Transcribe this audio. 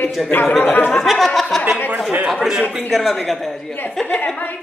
Picture કરવા ભેગા થયા. શૂટિંગ પણ છે. આપણે શૂટિંગ કરવા ભેગા થયા છીએ. યસ, એટલે એમાં.